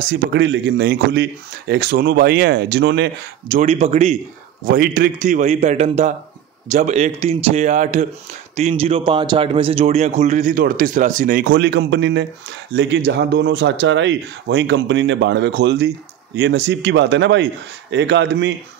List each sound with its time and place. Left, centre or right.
0.0 s a man's voice: right